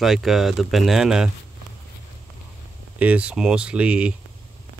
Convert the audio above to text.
Like the banana is mostly